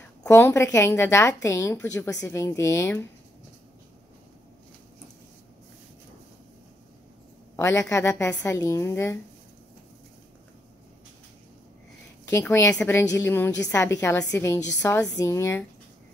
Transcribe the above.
Compra que ainda dá tempo de você vender. Olha cada peça linda. Quem conhece a Brandili Mundi sabe que ela se vende sozinha.